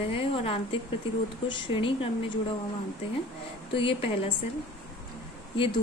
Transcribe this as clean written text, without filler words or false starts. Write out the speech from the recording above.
है और आंतरिक प्रतिरोध को श्रेणी क्रम में जुड़ा हुआ मानते हैं। तो ये पहला सेल, ये।